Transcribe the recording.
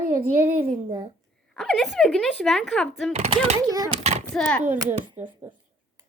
Hayır, diğer elinde. Ama Nesibe, güneşi ben kaptım. Yavuz kim kaptı? Dur dur dur dur.